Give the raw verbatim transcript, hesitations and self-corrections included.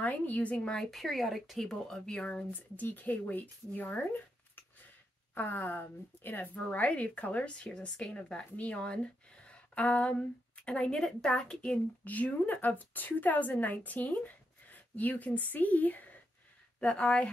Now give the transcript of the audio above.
Using my Periodic Table of Yarns D K weight yarn um, in a variety of colors. Here's a skein of that neon. Um, and I knit it back in June of two thousand nineteen. You can see that I